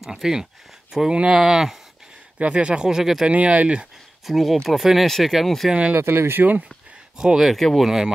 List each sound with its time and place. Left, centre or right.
0.0 s speech: centre
1.1 s speech: right
1.4 s speech: centre
2.3 s speech: right
3.3 s speech: right
4.3 s speech: centre
5.7 s speech: right
5.9 s speech: right
7.2 s speech: centre
7.5 s speech: centre